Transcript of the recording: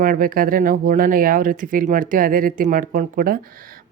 ಮಾಡಬೇಕಾದ್ರೆ ನಾವು ಹೂರ್ಣನ ಯಾವ ರೀತಿ ಫೀಲ್ ಮಾಡ್ತೀವಿ ಅದೇ ರೀತಿ ಮಾಡ್ಕೊಂಡು ಕೂಡ.